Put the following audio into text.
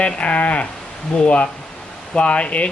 R บวก yx.